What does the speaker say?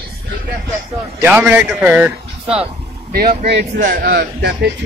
Dominic the Purr. What's up? He upgraded to that pit.